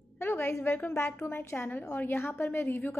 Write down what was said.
Hello guys, welcome back to my channel. और यहाँ पर मैं रिव्यू।